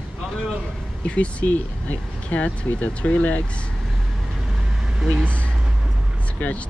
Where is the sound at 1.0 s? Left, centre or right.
Left.